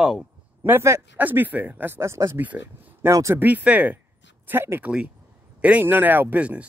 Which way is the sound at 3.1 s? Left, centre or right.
Right.